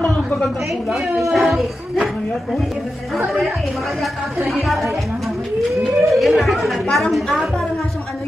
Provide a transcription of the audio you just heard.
Mga magagandang kulay. Ayan, oh. Parang nga siyang ano.